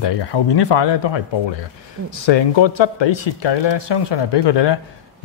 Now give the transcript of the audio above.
嘅，後邊呢塊咧都係布嚟嘅。成個質地設計咧，相信係俾佢哋咧。